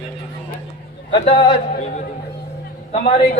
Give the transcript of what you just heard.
કદાચ તમારી.